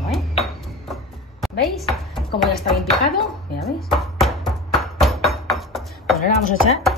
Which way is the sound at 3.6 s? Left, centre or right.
Centre.